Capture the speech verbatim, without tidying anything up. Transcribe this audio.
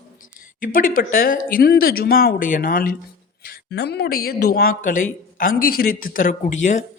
இப்படிப்பட்ட இந்த ஜுமாவுடைய நாளில் நம்முடைய துஆக்களை அங்கீகரித்து தரக்கூடிய.